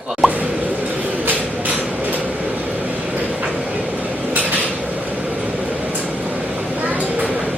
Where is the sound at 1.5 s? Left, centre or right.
Right.